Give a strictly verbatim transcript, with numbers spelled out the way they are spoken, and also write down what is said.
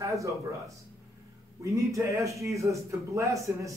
Has over us. We need to ask Jesus to bless and